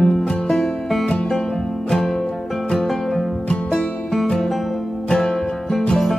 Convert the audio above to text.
(no speech)